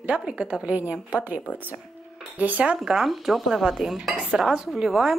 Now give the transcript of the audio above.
Для приготовления потребуется 50 грамм теплой воды. Сразу вливаем.